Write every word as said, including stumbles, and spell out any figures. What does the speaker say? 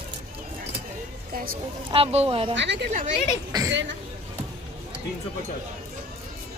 આ બહુ સારા. આના કેટલા ભાઈ? तीन सौ पचास.